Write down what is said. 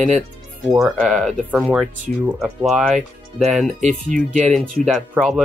Minute for the firmware to apply. Then if you get into that problem,